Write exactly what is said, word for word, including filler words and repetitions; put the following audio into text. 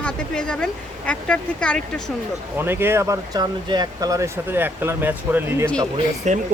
হাতে পেয়ে যাবেন, একটার থেকে আরেকটা সুন্দর। অনেকে আবার চান যে এক কালারের সাথে এক কালার ম্যাচ করে লিলিয়ান কাপড়ে সেম।